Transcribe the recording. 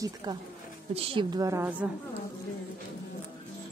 Скидка почти в два раза.